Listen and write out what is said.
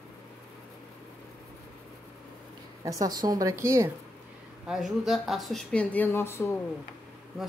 Essa sombra aqui ajuda a suspender nossa